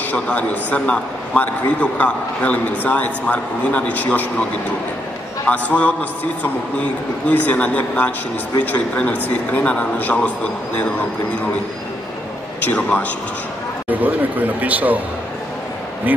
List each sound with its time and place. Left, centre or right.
0.1 s a man's voice: left
5.5 s a man's voice: left
12.6 s a man's voice: left
13.8 s speech: right